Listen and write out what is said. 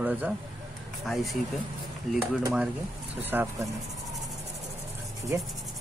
थोड़ा सा आईसी पे लिक्विड मार के इसको साफ करना है, ठीक है।